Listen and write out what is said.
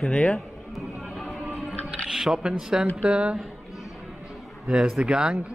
Here, shopping center. There's the gang.